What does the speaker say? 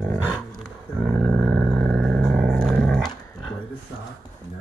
Play the sock.